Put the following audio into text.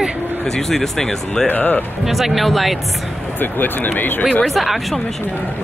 Because usually this thing is lit up. There's no lights. It's a glitch in the matrix. Wait, where's the actual Mission?